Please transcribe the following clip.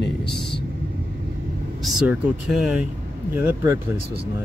Circle K. Yeah, that bread place was nice.